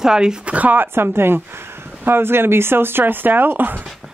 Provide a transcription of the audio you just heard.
Thought he caught something. I was going to be so stressed out.